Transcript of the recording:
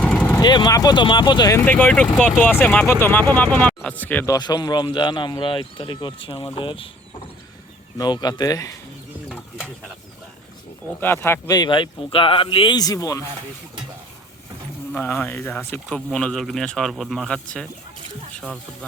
এ মাপো তো, মাপো তো, হেন থেকে ওইটুক কত আছে মাপো তো, মাপো মাপো মাপো। আজকে দশম রমজান, আমরা ইফতারি করছি আমাদের নৌকাতে। পোকা থাকবেই ভাই, পোকা নেই জীবন না হয়। এই যে হাসিব খুব মনোযোগ নিয়ে শরবত মাখাচ্ছে, শরবত।